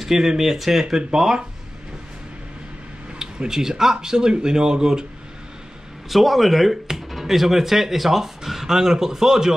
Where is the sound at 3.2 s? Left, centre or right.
Centre.